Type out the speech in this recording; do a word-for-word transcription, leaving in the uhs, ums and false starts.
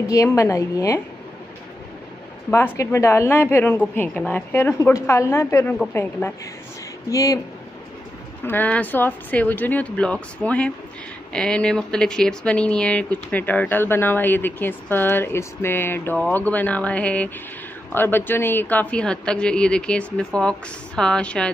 Game बनाई हुई है, बास्केट में डालना है, फिर उनको फेंकना है, फिर उनको डालना है, फिर उनको फेंकना है। ये सॉफ्ट से वो जो नहीं होते ब्लॉक्स वो हैं, इनमें मुख्तलिफ शेप्स बनी हुई हैं। कुछ में टर्टल बना हुआ है, ये देखें इस पर, इसमें डॉग बना हुआ है और बच्चों ने ये काफ़ी हद तक जो ये देखें इसमें फॉक्स था शायद।